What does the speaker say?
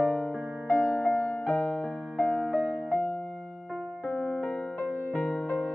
(no speech)